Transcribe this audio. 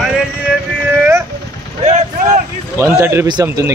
130 rupees అమ్ముతుంది.